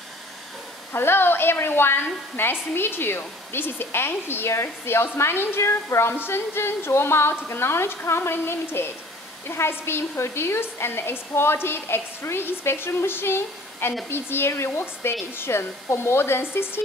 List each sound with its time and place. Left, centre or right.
0.9 s a woman's voice: left
4.5 s a woman's voice: left
5.6 s a woman's voice: left